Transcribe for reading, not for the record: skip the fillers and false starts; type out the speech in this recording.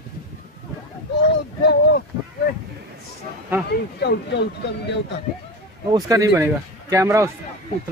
हाँ, उसका नहीं बनेगा कैमरा।